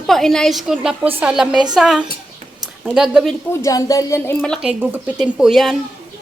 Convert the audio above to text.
Po, inayos ko na po sa lamesa. Ang gagawin po dyan, dahil yan ay malaki, gugupitin po yan.